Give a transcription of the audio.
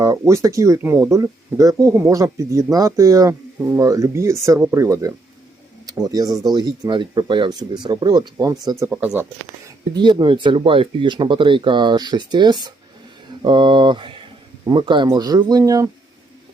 Ось такий от модуль, до якого можна під'єднати любі сервоприводи. От я заздалегідь навіть припаяв сюди сервопривод, щоб вам все це показати. Під'єднується люба FPV-шна батарейка 6S. Вмикаємо живлення.